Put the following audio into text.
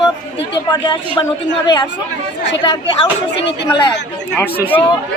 দ্বিতীয় পর্যায়ে আসুক বা নতুনভাবে আসুক, সেটাকে আউটসোর্সিং নীতিমালায় আসবে। তো।